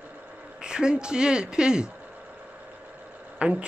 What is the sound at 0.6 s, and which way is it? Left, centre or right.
Speech, centre.